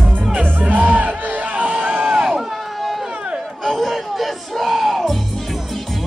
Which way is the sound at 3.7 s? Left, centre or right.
Centre.